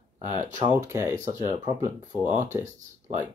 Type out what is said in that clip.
Childcare is such a problem for artists. Like,